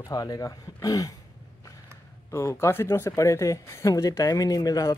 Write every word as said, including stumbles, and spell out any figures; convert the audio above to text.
उठा लेगा। तो काफ़ी दिनों से पड़े थे, मुझे टाइम ही नहीं मिल रहा था।